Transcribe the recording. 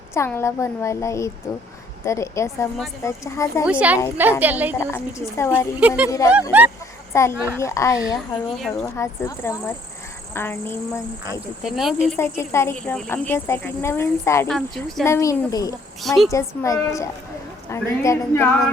चांगला बनवायला येतो. तर असा मस्त चहा झालेला आहे. त्यानंतर आमची सवारी मंदिराकडे चाललेली आहे हळूहळू हसत रमत. आणि मग काय, तिथे 9 दिवसाचे कार्यक्रम, आमच्यासाठी नवीन साडी, नवीन डे, मज्जाच मज्जा. आणि त्यानंतर.